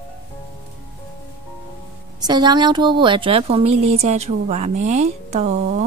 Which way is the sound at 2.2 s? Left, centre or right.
Centre.